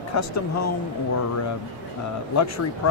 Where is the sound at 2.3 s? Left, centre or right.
Left.